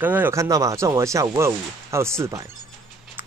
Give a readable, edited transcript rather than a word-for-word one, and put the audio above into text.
刚刚有看到吗？赚我一下525，还有400。